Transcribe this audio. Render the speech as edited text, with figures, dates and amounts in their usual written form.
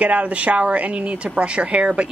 Get out of the shower and you need to brush your hair, but